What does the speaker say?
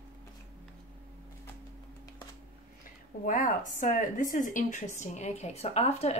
Wow, so this is interesting. Okay, so after